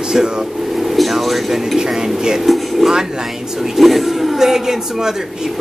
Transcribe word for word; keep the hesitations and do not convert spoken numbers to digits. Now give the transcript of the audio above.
So now we're gonna try and get online so we can actually play against some other people.